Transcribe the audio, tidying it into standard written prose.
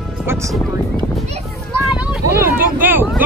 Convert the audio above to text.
What's slippery? This is slide over Oh, go, go, go.